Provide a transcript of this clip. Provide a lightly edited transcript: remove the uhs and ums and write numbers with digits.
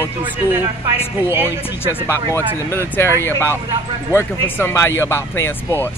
Through school, school only teach us about going to the military, about working for somebody, about playing sports.